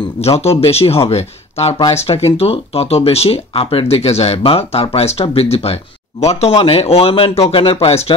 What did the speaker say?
যত বেশি হবে তার প্রাইসটা কিন্তু তত বেশি আপের দিকে যায় বা তার প্রাইসটা বৃদ্ধি পায়। বর্তমানে OMN টোকেনের প্রাইসটা